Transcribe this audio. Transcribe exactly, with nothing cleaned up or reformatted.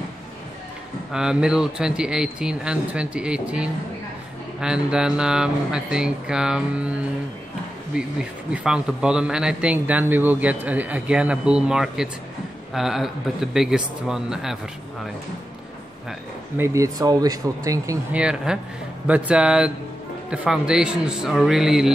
Uh, middle twenty eighteen and twenty eighteen, and then um, I think um, we, we, we found the bottom, and I think then we will get a, again a bull market, uh, but the biggest one ever. Uh, maybe it's all wishful thinking here, huh? But uh, the foundations are really